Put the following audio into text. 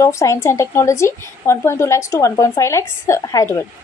of Science and Technology, 1.2 lakhs to 1.5 lakhs, Hyderabad.